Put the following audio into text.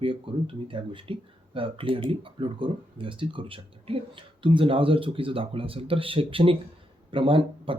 उपयोग करून तुम्ही त्या गोष्टी क्लिअरली अपलोड करून व्यवस्थित करू शकता. ठीक आहे. तुमचं नाव जर चुकीचं दाखवलं असेल तर शैक्षणिक प्रमाणपत्र.